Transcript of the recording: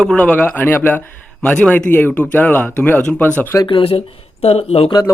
पूर्ण बघा आणि आपल्या माझी माहिती या यूट्यूब चॅनलला तुम्ही अजून पण सबस्क्राईब केलं नसेल तर लवकरात लवकर.